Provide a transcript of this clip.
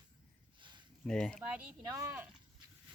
นี่ สบายดีพี่น้อง